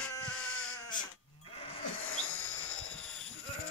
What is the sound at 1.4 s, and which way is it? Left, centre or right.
Sheep, centre.